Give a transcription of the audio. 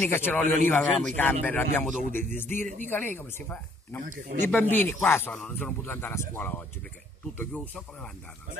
Che c'era l'olio oliva, avevamo i camper, abbiamo dovuto disdire, dica lei come si fa. No? I bambini qua non sono potuti andare a scuola oggi perché tutto chiuso, come va andare?